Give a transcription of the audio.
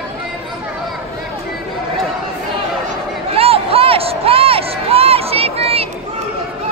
Go, push, push, push, Avery!